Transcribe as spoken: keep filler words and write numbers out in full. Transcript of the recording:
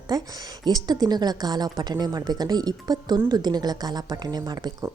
ಎಷ್ಟು ದಿನಗಳ ಕಾಲ ಪಠಣೆ ಮಾಡಬೇಕಂದ್ರೆ ಇಪ್ಪತ್ತೊಂದು ದಿನಗಳ ಕಾಲ ಪಠಣೆ ಮಾಡಬೇಕು.